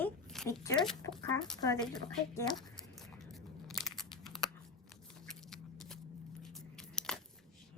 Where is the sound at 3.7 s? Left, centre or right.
Centre.